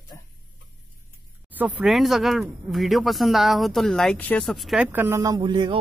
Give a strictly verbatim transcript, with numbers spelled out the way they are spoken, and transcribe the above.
So friends, अगर video पसंद आया हो तो like share subscribe करना ना भूलिएगा।